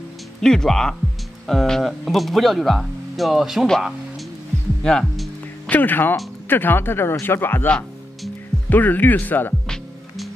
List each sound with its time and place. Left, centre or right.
0.4 s speech: centre
4.8 s speech: centre
5.7 s speech: left
9.7 s music: centre